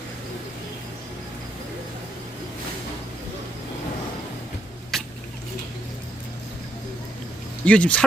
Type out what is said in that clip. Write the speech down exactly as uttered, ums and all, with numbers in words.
이거 지금 살.